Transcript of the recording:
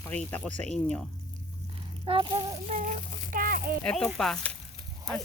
Pakita ko sa inyo. Papa, kain. Ito pa.